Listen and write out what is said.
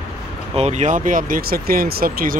और यहाँ पे आप देख सकते हैं इन सब चीज़ों।